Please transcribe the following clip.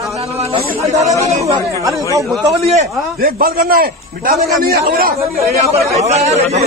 अरे तो मुतवली है, देखभाल करना है, मिटाने का नहीं है।